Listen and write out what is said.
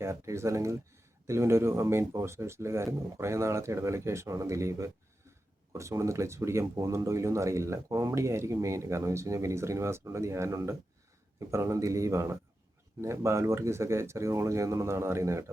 Characters അല്ലെങ്കിൽ ദിലീപിന്റെ ഒരു മെയിൻ പോസ്റ്റേഴ്സിലെ കാര്യം കുറേ നാളത്തെ ഇടവേളയ്ക്ക് ശേഷമാണ് ദിലീപ് കുറച്ചും കൂടി ഒന്ന് ക്ലച്ച് പിടിക്കാൻ പോകുന്നുണ്ടോ ഇല്ലയോ എന്ന് അറിയില്ല. കോമഡി ആയിരിക്കും മെയിൻ. കാരണം എന്ന് വെച്ച് കഴിഞ്ഞാൽ വിനീത് ശ്രീനിവാസനുണ്ട്, ധ്യാനുണ്ട്, ഈ പറഞ്ഞ ദിലീപാണ്. പിന്നെ ബാലു വർഗീസൊക്കെ ചെറിയ റോള് ചെയ്യുന്നുണ്ടെന്നാണ് അറിയുന്നത് കേട്ടോ.